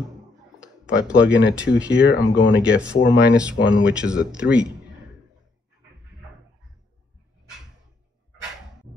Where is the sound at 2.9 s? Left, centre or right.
Left.